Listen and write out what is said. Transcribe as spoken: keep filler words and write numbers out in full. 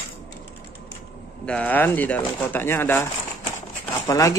Dan di dalam kotaknya ada apa lagi?